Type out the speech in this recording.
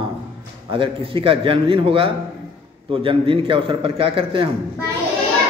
अगर किसी का जन्मदिन होगा तो जन्मदिन के अवसर पर क्या करते हैं हम?